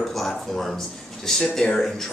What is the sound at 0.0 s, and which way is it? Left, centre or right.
Speech, centre.